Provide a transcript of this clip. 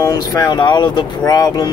Found all of the problems.